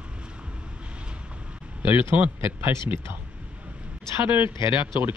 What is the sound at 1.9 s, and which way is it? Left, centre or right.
Speech, right.